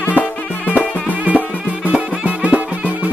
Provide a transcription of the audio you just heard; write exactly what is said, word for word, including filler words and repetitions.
(no speech)